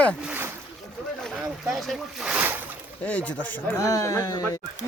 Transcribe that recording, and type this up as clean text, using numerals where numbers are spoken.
এই যে দর্শক।